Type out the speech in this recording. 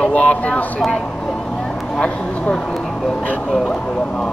A loft in the city. Actually, this car's really the.